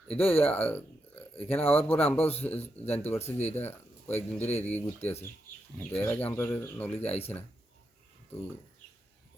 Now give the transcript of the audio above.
এটা এখানে আওয়ার পরে আমরাও জানতে পারছি যে এটা কয়েকদিন ধরে এদিকে ঘুরতে আছে। তো এর আগে আমরা নলেজে আইছে না। তো।